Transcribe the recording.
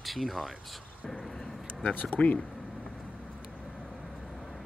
Hives. That's a queen.